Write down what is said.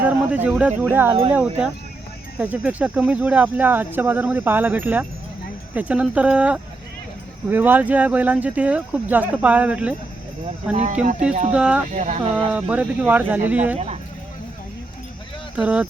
बाजारमध्ये जेवढ्या जोड्या आलेल्या होत्या त्याच्यापेक्षा कमी जोड्या आपल्या आजच्या बाजारमध्ये पाहायला भेटल्या. त्याच्यानंतर व्यवहार जे आहे बैलांचे ते खूप जास्त पाहायला भेटले आणि किमतीसुद्धा बऱ्यापैकी वाढ झालेली आहे. तर.